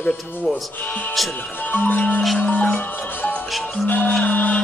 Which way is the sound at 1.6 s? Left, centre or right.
Left.